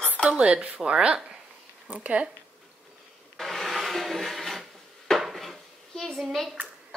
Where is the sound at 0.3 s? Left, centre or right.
Right.